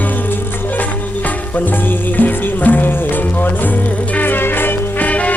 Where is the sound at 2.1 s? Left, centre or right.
Left.